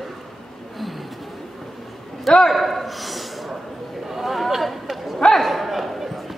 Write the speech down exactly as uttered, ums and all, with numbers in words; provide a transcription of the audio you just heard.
Start. Press.